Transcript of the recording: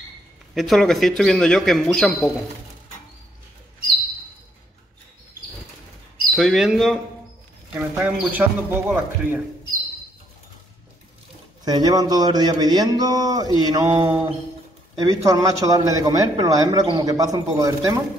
Esto es lo que sí estoy viendo yo, que embuchan poco. Estoy viendo que me están embuchando poco las crías. Se llevan todo el día pidiendo y no... He visto al macho darle de comer, pero la hembra como que pasa un poco del tema.